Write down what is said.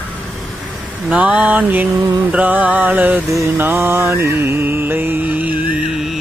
நான் என்றால் அது நான் இல்லை.